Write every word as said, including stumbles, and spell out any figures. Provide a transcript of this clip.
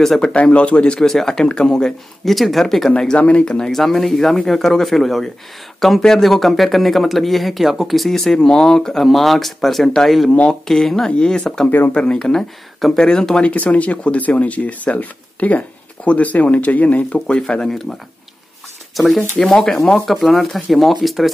से आपका time loss हुआ, जिसकी वजह से अटेम्प्ट कम हो गए। ये चीज़ घर पे करना है, एग्जाम में नहीं करना है। एग्जाम में नहीं, एग्जाम में करोगे फेल हो जाओगे। कंपेयर देखो, कंपेयर करने का मतलब ये है कि आपको किसी से mock, marks, percentile, mock के ना, ये सब कंपेयर वम्पेयर नहीं करना है। कंपेरिजन तुम्हारी किससे होनी चाहिए, खुद से होनी चाहिए, सेल्फ, ठीक है, खुद से होनी चाहिए, नहीं तो कोई फायदा नहीं है तुम्हारा, समझ गए। ये मॉक मॉक का प्लानर था, ये मॉक इस तरह।